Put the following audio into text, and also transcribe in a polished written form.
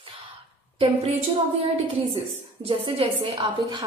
Temperature of the air decreases. जैसे जैसे आप एक